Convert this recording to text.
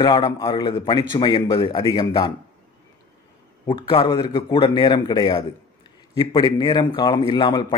அன்றாடம் அவர்களது பணிச்சுமை என்பது அதிகம்தான். உட்கார்வதற்கு கூட நேரம் கிடையாது. இப்படி நேரம் காலம் இல்லாமல்.